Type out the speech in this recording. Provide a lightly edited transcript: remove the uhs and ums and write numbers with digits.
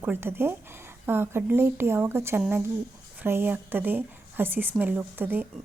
ಕೊಳ್ತದೆ. ಕಡಲೆ ಹಿಟ್ಟು ಯಾವಾಗ ಚೆನ್ನಾಗಿ ಫ್ರೈ ಆಗ್ತದೆ, ಹಸಿ ಸ್ಮೆಲ್ ಹೋಗ್ತದೆ.